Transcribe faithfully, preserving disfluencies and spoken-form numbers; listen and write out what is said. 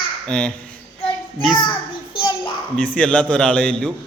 ഏ busy busy അല്ലാത്ത ഒരാളേ ഇല്ലു.